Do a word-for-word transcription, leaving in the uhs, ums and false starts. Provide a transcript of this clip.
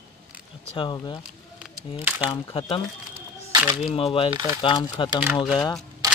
अच्छा हो गया, ये काम ख़त्म, सभी मोबाइल का काम ख़त्म हो गया।